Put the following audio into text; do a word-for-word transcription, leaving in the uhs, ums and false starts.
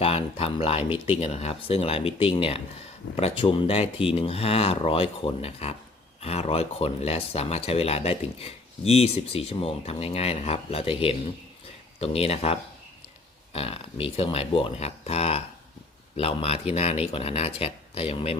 การทำ Line Meeting นะครับ ซึ่ง Line Meeting เนี่ย ประชุมได้ทีหนึ่งห้าร้อย คนนะครับ ห้าร้อย คนและสามารถใช้เวลาได้ถึง ยี่สิบสี่ ชั่วโมงทำง่ายๆนะครับ เราจะเห็น ตรงนี้นะครับ มีเครื่องหมายบวกนะครับ ถ้า เรามาที่หน้านี้ก่อนนะหน้าแชทถ้ายังไม่